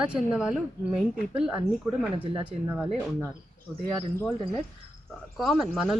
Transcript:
చెందిన వాళ్ళు main people అన్నీ కూడా మన జిల్లా చెందిన వాళ్ళే ఉన్నారు. So they are involved in it. Common మన.